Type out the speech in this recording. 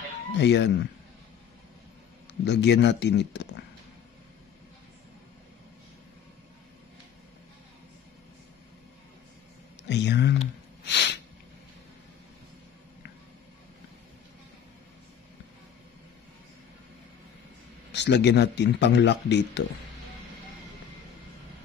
Ayan. Lagyan natin ito. Ayan. Tapos lagyan natin pang lock dito.